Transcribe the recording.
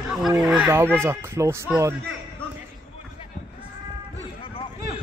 Oh, that was a close one.